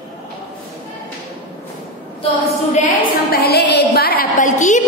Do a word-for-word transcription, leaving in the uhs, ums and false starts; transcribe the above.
तो स्टूडेंट्स, हम पहले एक बार एप्पल की।